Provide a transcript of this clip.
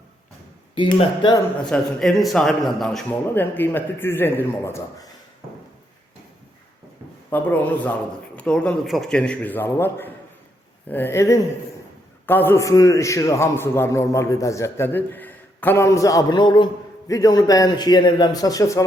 Qiymətdə, məsəl üçün, evin sahibi ilə danışmaq olar. Yəni qiymətdə cüzi endirim olacaq. Bax, bura onun zalıdır. Doğrudan da çox geniş bir zalı var. Evin qazı, suyu, işığı hamısı var, normal bir vəziyyətdədir. Kanalımıza abunə olun. Videonu bəyənin ki, yeni evlərimiz satışa çıxalım.